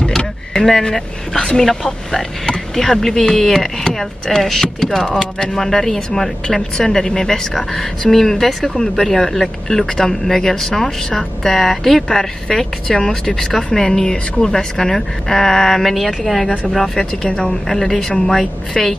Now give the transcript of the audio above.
Nu. Men alltså mina papper, de har blivit helt skitiga av en mandarin som har klämt sönder i min väska. Så min väska kommer börja lukta mögel snart. Så att det är ju perfekt. Så jag måste typ skaffa mig en ny skolväska nu. Men egentligen är det ganska bra för jag tycker inte om, eller det är som my fake.